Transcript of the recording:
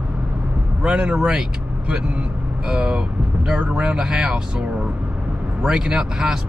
Running a rake, putting dirt around a house, or raking out the high